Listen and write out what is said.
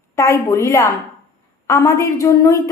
তাই বলিলাম, আমাদের জন্যই।